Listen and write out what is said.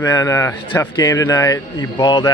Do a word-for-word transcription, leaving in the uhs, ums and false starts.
Man, uh, tough game tonight. You balled out.